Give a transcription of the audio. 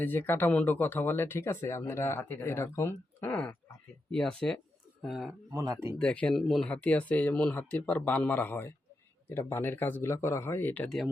এই যে কাটামুন্ড কথা বলে, ঠিক আছে, আপনারা এরকম হ্যাঁ ই আছে, দেখেন মন হাতি আছে, এই মন হাতির পর বান মারা হয়, এটা বানের কাজগুলো করা হয় এটা দিয়ে।